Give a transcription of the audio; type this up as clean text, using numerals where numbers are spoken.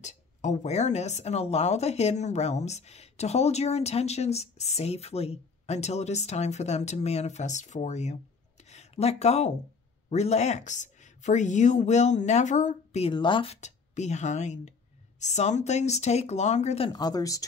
Awareness and allow the hidden realms to hold your intentions safely until it is time for them to manifest for you. Let go, relax, for you will never be left behind. Some things take longer than others to